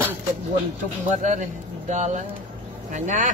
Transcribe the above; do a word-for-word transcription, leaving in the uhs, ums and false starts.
ចិត្តបួនជប់មាត់ហើយដល់ថ្ងៃណា។